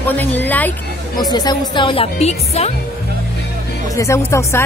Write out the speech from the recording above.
Ponen like, o si les ha gustado la pizza, o si les ha gustado Sara.